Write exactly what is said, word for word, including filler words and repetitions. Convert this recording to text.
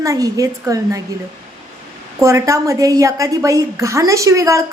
नाही हेच कळना गेलं. कोर्टामध्ये एखादी बाई घाण शिवीगाळ.